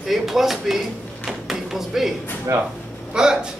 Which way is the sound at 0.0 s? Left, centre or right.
Centre.